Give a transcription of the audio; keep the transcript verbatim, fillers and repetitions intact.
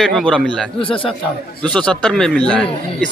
Rate में बोरा मिल रहा है? दो सौ सत्तर। दो सौ सत्तर में मिल रहा है। इस।